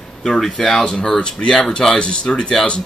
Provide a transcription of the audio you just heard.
30,000 hertz, but he advertises 30,000